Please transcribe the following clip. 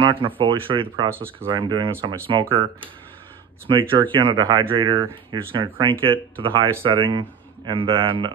I'm not going to fully show you the process because I'm doing this on my smoker. Let's make jerky on a dehydrator. You're just going to crank it to the highest setting and then